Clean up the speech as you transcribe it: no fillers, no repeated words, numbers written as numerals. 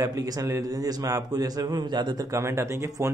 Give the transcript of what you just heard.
Application ले लेते हैं जिसमें आपको जैसे ज़्यादातर कमेंट आते हैं कि फ़ोन।